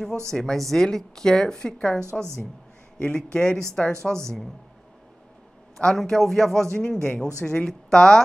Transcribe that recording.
Você, mas ele quer ficar sozinho. Ele quer estar sozinho. Ah, não quer ouvir a voz de ninguém. Ou seja, ele está